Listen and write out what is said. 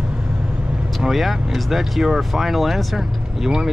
Oh yeah? Is that your final answer? You want me